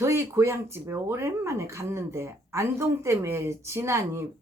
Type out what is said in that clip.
저희 고향집에 오랜만에 갔는데 안동 때문에 진안이.